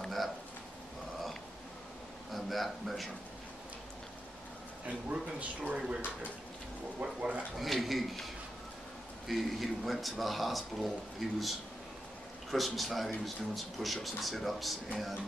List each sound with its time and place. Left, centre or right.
0.0 s a sound: centre
2.3 s a man's voice: centre
4.8 s speech: right
7.0 s speech: right
7.5 s a man's voice: centre
9.3 s a man's voice: centre